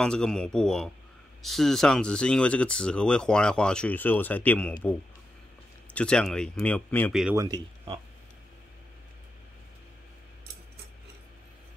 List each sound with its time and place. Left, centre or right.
0.0 s speech: centre
5.9 s speech: centre
7.3 s speech: centre